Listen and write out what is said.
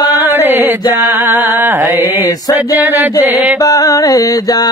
پاڙي جا، هي سڄڻ جي پاڙي جا.